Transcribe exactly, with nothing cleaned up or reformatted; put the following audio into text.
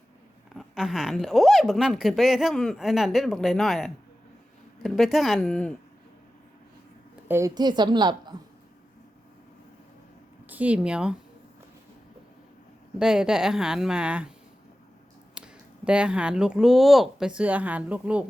อาหาร โอ้ย บักนั่นขึ้นไปทั้งไอ้นั่นเด่นบักได้น้อยนั่นขึ้นไปทั้งอันไอ้ที่สำหรับ ขี้เหมียว ได้ได้อาหารมา ได้อาหารลูกๆ ไปซื้ออาหารลูกๆ